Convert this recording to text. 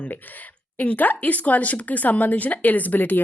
ఇంకా ఈ స్కాలర్షిప్కి సంబంధించిన ఎలిజిబిలిటీ.